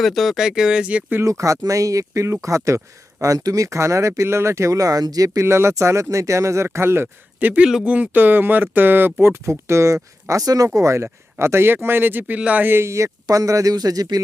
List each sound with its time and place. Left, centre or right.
0.0 s speech: centre
1.2 s speech: right
5.4 s speech: right
6.7 s speech: right
7.3 s speech: right
7.6 s speech: centre
7.9 s speech: right
9.2 s speech: right
10.8 s speech: right
12.6 s speech: right
12.9 s speech: right